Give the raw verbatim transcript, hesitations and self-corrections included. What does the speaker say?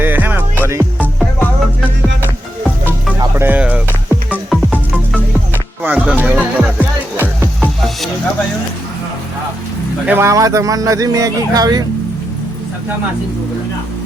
એ હે ને ફરી આપણે વાંધો નહીં, એવું કરો છે. એ મામા, તમારે નથી મેગી ખાવી?